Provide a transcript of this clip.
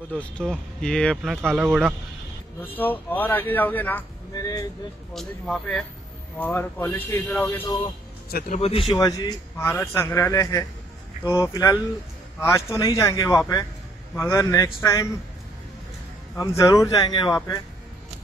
तो दोस्तों ये अपना काला घोड़ा। दोस्तों और आगे जाओगे ना तो मेरे जस्ट कॉलेज वहाँ पे है, और कॉलेज के इधर आओगे तो छत्रपति शिवाजी महाराज संग्रहालय है। तो फिलहाल आज तो नहीं जाएंगे वहाँ पे, मगर नेक्स्ट टाइम हम ज़रूर जाएंगे वहाँ पे।